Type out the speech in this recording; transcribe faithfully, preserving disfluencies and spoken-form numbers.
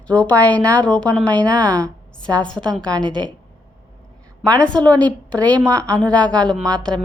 రూపాయైనా రూపణమైనా శాశ్వతం కానిదే. మనసులోని ప్రేమ అనురాగాలు మాత్రమే.